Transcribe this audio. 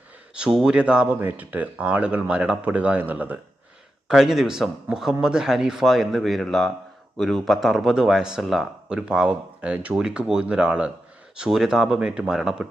സൂര്യതാപമേറ്റിട്ട് ആളുകൾ മരണപ്പെടുക എന്നുള്ളത്. കഴിഞ്ഞ ദിവസം മുഹമ്മദ് ഹനീഫ എന്നു പേരുള്ള ഒരു 10-60 വയസ്സുള്ള ഒരു പാവം ജോലിക്ക് പോകുന്ന ഒരാൾ സൂര്യതാപമേറ്റ് മരണപ്പെട്ടു.